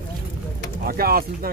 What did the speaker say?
Aka, aslidan.